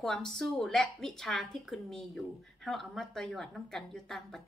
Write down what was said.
ความสู้และวิชาที่คุณมีอยู่ เฮาเอามาต่อยอดนำกันอยู่ต่างประเทศ